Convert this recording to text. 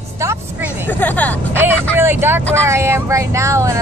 Stop screaming. It is really dark where I am right now, and